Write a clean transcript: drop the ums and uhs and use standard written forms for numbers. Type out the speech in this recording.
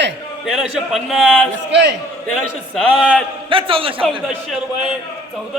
1350, 1360, 1400. 1400 रुपये, 14.